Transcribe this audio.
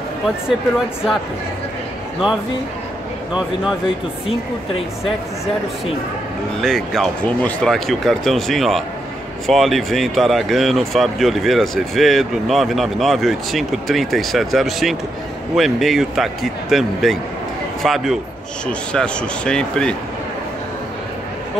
Pode ser pelo WhatsApp, 99985-3705. Legal, vou mostrar aqui o cartãozinho, ó. Fole Vento Haragano, Fábio de Oliveira Azevedo, 999-85-3705. O e-mail tá aqui também. Fábio, sucesso sempre.